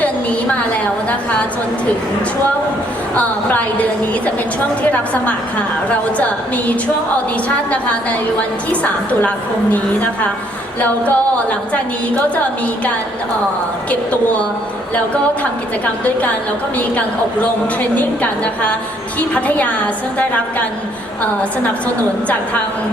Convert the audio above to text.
เดือนนี้มาแล้วนะคะจนถึงช่วงปลายเดือนนี้จะเป็นช่วงที่รับสมัครค่ะ เราจะมีช่วงออดิชั่นนะคะในวันที่ 3 ตุลาคมนี้นะคะ แล้วก็หลังจากนี้ก็จะมีการเก็บตัว แล้วก็ทำกิจกรรมด้วยกัน แล้วก็มีการอบรม training กันนะคะ ที่พัทยาซึ่งได้รับการสนับสนุนจากทาง